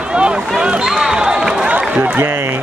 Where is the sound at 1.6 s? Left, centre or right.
Right.